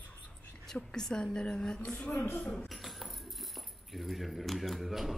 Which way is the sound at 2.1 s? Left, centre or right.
Left.